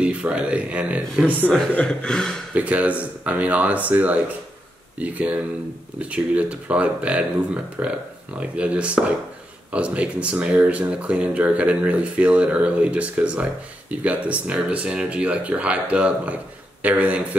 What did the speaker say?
Friday, and it just like, because I mean, honestly, like you can attribute it to probably bad movement prep. Like I was making some errors in the clean and jerk. I didn't really feel it early just because like you've got this nervous energy, like you're hyped up, like everything feels.